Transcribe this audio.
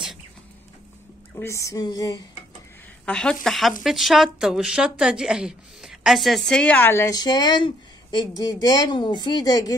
بسم الله. هحط حبة شطة، والشطة دي اهي أساسية علشان الديدان، مفيدة جدا.